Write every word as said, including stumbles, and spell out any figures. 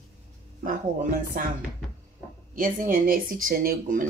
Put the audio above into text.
Mahoro me nsa ho. Yɛdze yɛn esikyire no egu mu.